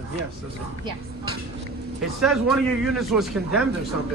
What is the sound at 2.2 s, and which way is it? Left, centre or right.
A man's voice, centre.